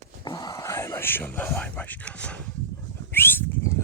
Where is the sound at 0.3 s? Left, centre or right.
Centre.